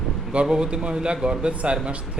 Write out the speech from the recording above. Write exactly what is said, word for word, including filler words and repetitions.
গর্ভবতী মহিলা গর্ভের চার মাস।